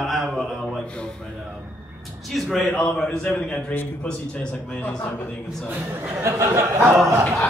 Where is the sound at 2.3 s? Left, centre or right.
Centre.